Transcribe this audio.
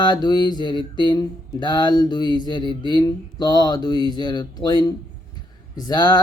দুই জের তিন, দাল দুই জের দিন, ত দুই জের তিন, জা।